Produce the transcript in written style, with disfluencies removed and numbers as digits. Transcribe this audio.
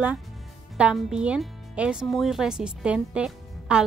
También es muy resistente al